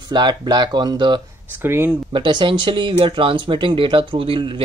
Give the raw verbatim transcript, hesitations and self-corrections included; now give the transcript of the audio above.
flat black on the screen, but essentially we are transmitting data through the